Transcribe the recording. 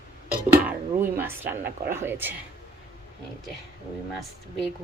আর রুই মাছ রান্না করা হয়েছে। এই যে রুই মাছ, বেগুন।